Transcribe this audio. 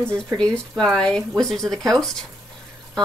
Is produced by Wizards of the Coast.